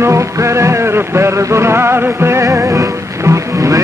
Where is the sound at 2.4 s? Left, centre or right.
Right.